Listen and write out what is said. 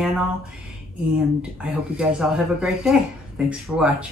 And I hope you guys all have a great day. Thanks for watching.